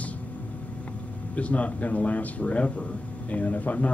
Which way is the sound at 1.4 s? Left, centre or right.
Left.